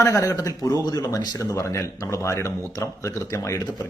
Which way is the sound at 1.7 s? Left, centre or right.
Left.